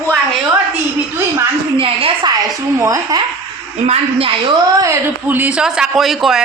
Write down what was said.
আহে অ' টিভিটো ইমান ধুনীয়াকৈ চাইছোঁ মই হে, ইমান ধুনীয়া অ'। এইটো পুলিচৰ চাকৰি কৰে।